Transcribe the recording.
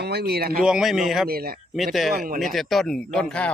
ไม่มีแล้วครับ รวงไม่มีครับ แล้ว มีแต่ ร่วงหมดแล้ว มีแต่ต้นข้าว